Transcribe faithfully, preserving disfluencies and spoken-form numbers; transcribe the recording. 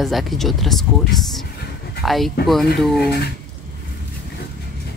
Aqui de outras cores. Aí quando...